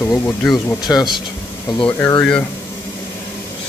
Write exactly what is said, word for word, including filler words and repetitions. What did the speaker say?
So what we'll do is we'll test a little area.